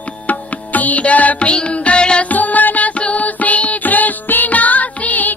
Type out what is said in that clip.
ಇಡ ಪಿಂಗಳ ಸುಮನ ಸೂಸಿ ದೃಷ್ಟಿ.